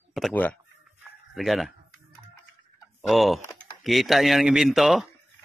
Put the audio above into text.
Patakbo na. Larga na. Oh, kita niyo ang imbento?